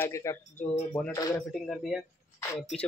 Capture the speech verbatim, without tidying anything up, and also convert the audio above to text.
आगे का जो बोनेट वगैरह फिटिंग कर दिया और पीछे।